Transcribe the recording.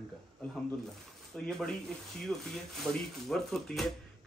अल्हम्दुलिल्लाह। तो ये बड़ी एक चीज़ होती है, बड़ी वर्थ होती है।